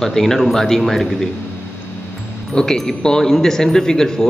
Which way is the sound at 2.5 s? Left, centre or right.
Centre.